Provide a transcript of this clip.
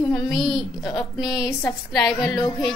Mummy अपने subscriber लोग हैं।